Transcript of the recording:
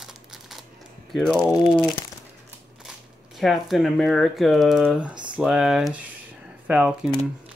Good old Captain America slash Falcon.